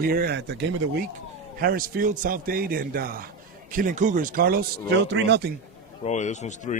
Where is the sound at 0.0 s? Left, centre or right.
Right.